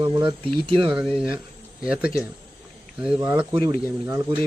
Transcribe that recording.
നമ്മളെ തീറ്റി എന്ന് പറഞ്ഞു കഴിഞ്ഞാൽ ഏത്തക്കയാണ്. അതായത് വാളക്കൂരി പിടിക്കാൻ വേണ്ടി. വാളക്കൂരി